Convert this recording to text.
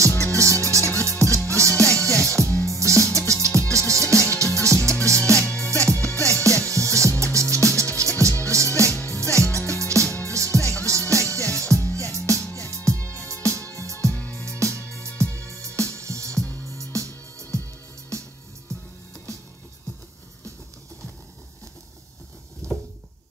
Respect that. Respect, respect, respect that. Respect, respect, respect, respect that.